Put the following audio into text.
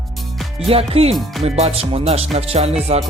Яким ми бачимо наш навчальний заклад?